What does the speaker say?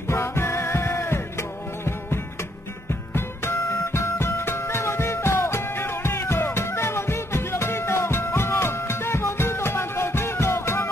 Tu anhelo. ¡Qué bonito! ¡Qué bonito! ¡Qué bonito, Chiroquito! ¿Cómo? ¡Qué bonito, Pantoncito!